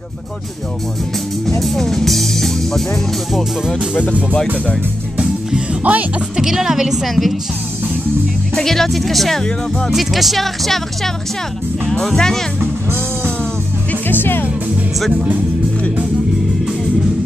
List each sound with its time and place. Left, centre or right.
1.6 s speech: centre
3.9 s speech: left
5.9 s speech: right
6.3 s a woman's voice: centre
8.5 s speech: centre
9.9 s speech: centre
11.9 s speech: centre
14.0 s music: left
15.0 s speech: centre